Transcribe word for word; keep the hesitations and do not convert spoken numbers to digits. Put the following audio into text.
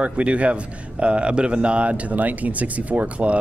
We do have uh, a bit of a nod to the nineteen sixty-four club.